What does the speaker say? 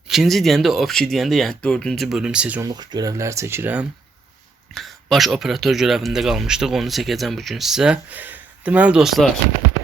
İkinci deyəndə, opşi deyəndə, yəni dördüncü bölüm sezonluq görevləri çəkirəm. Baş operatör görevində qalmışdıq, onu çəkəcəm bu gün sizə. Deməli dostlar,